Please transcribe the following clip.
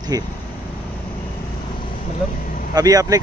थी? मतलब अभी आपने।